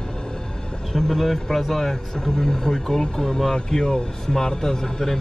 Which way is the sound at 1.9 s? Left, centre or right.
Centre.